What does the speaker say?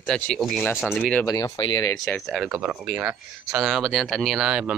எடுத்தாச்சு, ஓகேங்களா? ஸோ அந்த வீடியோ பார்த்தீங்கன்னா ஃபெயிலியர் ஆயிடுச்சு அதுக்கப்புறம், ஓகேங்களா? ஸோ அதனால் பார்த்தீங்கன்னா தண்ணியெல்லாம் இப்போ.